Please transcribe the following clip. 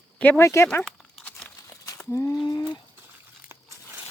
เก็บเฮ้ยเก็บเอา